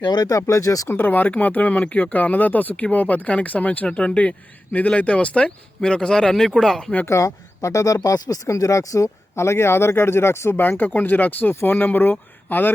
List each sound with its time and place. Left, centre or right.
0.3 s speech: left
0.9 s speech: left
3.8 s speech: left; by 6.7 s centre
7.1 s speech: left
9.3 s speech: left
10.5 s speech: left